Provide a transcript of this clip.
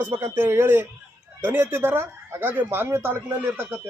ಅಂತ ಹೇಳಿ ಧ್ವನಿ ಎತ್ತಿದ್ದಾರೆ. ಹಾಗಾಗಿ ಮಾನ್ವಿ ತಾಲೂಕಿನಲ್ಲಿ ಇರ್ತಕ್ಕಂಥ.